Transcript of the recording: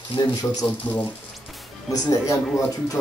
Nebenschutz unten rum. Wir sind ja eher ein Uratyto.